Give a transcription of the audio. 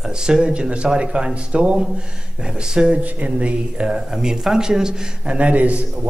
A surge in the cytokine storm, you have a surge in the immune functions, and that is